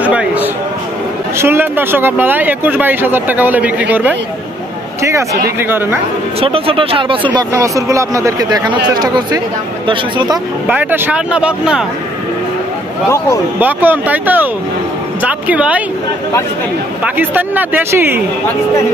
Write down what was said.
22। শুনলেন দর্শক আপনারা, 21-22 হাজার টাকা হলে বিক্রি করবে। ঠিক আছে, বিক্রি করে না। ছোট ছোট ষাঁড় বাছুর বকনা বাছুরগুলো আপনাদেরকে দেখানোর চেষ্টা করছি দর্শক শ্রোতা। ভাই এটা ষাঁড় না বকনা? বকন, তাই তো? জাত কি ভাই? পাকিস্তানি না দেশি?